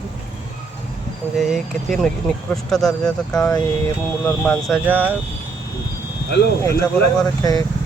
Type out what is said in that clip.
म्हणजे हे किती निकृष्ट दर्जाचं का हे मुलं माणसाच्या याच्याबरोबर खेळ.